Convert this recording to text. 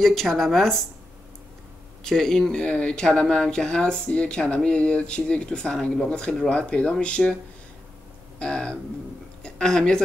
یک کلمه است که این کلمه هم که هست یه کلمه، یه چیزی که تو فرهنگ لغت خیلی راحت پیدا می‌شه. اهمیت.